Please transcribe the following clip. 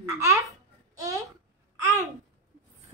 FAN.